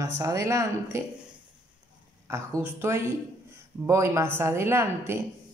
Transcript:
Más adelante, ajusto ahí, voy más adelante.